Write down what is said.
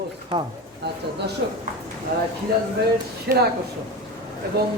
হ্যাঁ। আচ্ছা দর্শক, সিরাজ ভাইয়ের সেরা আকর্ষণ এবং।